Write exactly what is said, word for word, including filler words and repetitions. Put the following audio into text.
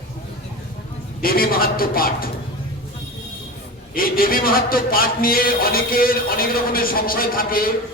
দেবী মাহাত্ম্য পাঠ। এই দেবী মাহাত্ম্য পাঠ নিয়ে অনেকের অনেক রকমের সংশয় থাকে।